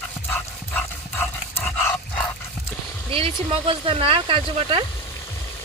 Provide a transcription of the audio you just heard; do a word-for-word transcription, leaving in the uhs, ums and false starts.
দিয়ে দিচ্ছি মগজদানা আর কাজু বাটা।